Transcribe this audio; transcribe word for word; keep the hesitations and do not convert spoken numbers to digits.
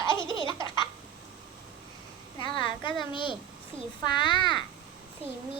ไอ้ดีนะคะ นะคะ ก็จะมีสีฟ้า สีมี